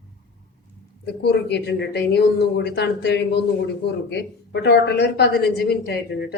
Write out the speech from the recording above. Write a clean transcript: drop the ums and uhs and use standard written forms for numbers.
ഇത് കുറുക്കിയിട്ടുണ്ട് കേട്ടോ. ഇനി ഒന്നും കൂടി തണുത്ത് കഴിയുമ്പോൾ ഒന്നും കൂടി കുറുക്കി. ഇപ്പോൾ ടോട്ടൽ ഒരു 15 മിനിറ്റ് ആയിട്ടുണ്ട് കേട്ടോ.